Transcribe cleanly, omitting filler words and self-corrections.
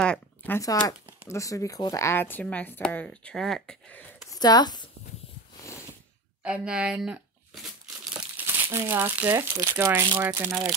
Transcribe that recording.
But I thought this would be cool to add to my Star Trek stuff. And then I got this. It's going with another.